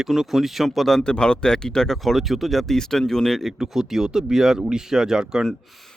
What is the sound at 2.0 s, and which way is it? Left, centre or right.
Speech, centre.